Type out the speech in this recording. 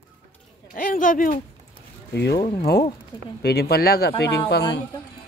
Ayun, gabi oh. Ayun, oh. Pwedeng panlaga, pwedeng pang.